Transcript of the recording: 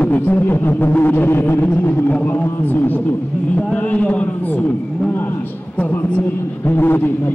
Экспертов мы получили оперативную информацию, что Виталий Воронцов, наш спортсмен, будет на